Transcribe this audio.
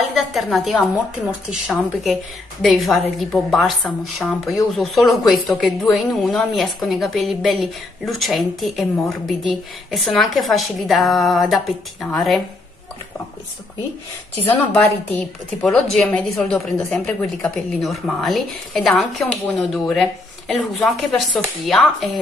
Valida alternativa a molti molti shampoo che devi fare, tipo balsamo shampoo. Io uso solo questo che è 2 in 1, mi escono i capelli belli lucenti e morbidi e sono anche facili da pettinare. Eccolo qua, questo qui. Ci sono varie tipologie, ma io di solito prendo sempre quelli capelli normali ed ha anche un buon odore e lo uso anche per Sofia.